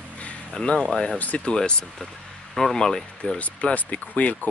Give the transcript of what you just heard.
And now I have situation that normally there is plastic wheel.